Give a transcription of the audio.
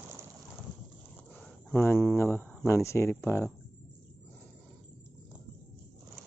നമ്മളങ്ങതാ നണിശ്ശേരി പാലം.